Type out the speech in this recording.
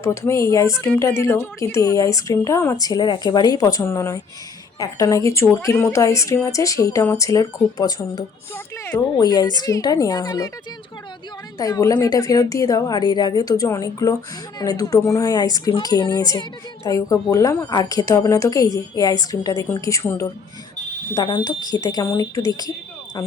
প্রথমে এই আইসক্রিমটা দিল, কিন্তু এই আইসক্রিমটা আমার ছেলের একেবারেই পছন্দ নয়। একটা নাকি চরকির মতো আইসক্রিম আছে, সেইটা আমার ছেলের খুব পছন্দ, তো ওই আইসক্রিমটা নেওয়া হলো। তাই বললাম এটা ফেরত দিয়ে দাও। আর এর আগে তো যে অনেকগুলো, মানে দুটো মনে হয় আইসক্রিম খেয়ে নিয়েছে, তাই ওকে বললাম আর খেতে হবে না তোকে। এই যে এই আইসক্রিমটা দেখুন কি সুন্দর, দাঁড়ান তো খেতে কেমন একটু দেখি। আমি।